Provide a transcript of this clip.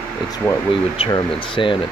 It's what we would term insanity.